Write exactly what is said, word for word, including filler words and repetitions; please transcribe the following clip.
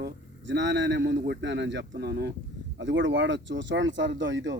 జినాని అనే మందు కొట్టినానని చెప్తున్నాను, అది కూడా వాడచ్చు. చూడండి సార్, ఇదో ఇదో.